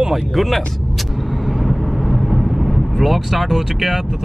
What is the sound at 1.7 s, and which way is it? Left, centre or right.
Speech, centre.